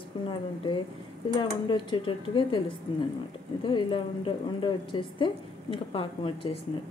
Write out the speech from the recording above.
చేసుకున్నారంటే ఇలా ఉండొచ్చేటట్టుగా తెలుస్తుంది అనమాట. ఇదో ఇలా ఉండ వచ్చేస్తే ఇంకా పాకం వచ్చేసినట్టు.